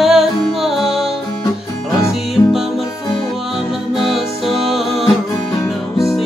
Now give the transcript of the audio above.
راسي يبقى مرفوع مهما صار، وكيما.